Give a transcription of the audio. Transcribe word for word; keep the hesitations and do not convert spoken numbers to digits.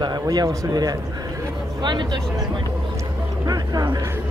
Я вас уверяю. С вами точно нормально.